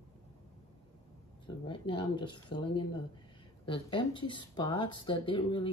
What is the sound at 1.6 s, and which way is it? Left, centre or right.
Speech, centre.